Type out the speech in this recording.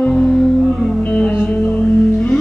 Oh, bless you, Lord.